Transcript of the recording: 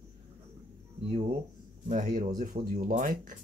you، ما هي الوظيفة، would you like.